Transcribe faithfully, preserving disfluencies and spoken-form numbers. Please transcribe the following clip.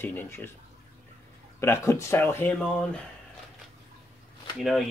Inches. But I could sell him on. You know,